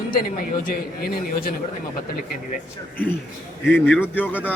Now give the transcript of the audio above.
ಮುಂದೆ ನಿಮ್ಮ ಏನೇನು ಯೋಜನೆಗಳು ನಿಮ್ಮ ಬತ್ತಳಿಕೆಯಲ್ಲಿವೆ? ಈ ನಿರುದ್ಯೋಗದ.